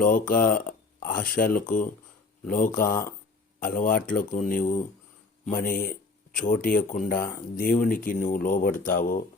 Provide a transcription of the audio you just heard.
లోక ఆశలకు, లోక అలవాట్లకు నీవు మరి చోటియకుండా దేవునికి నువ్వు లోబడతావో.